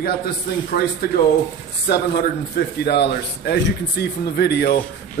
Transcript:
We got this thing priced to go $750. As you can see from the video,